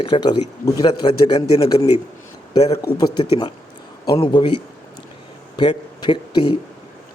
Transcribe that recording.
Secretary, Gujarat રાજ્ય, ગાંધીનગરની પ્રેરક ઉપસ્થિતિમાં અનુભવી ફેકલ્ટી.